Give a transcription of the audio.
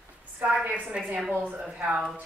Scott gave some examples of how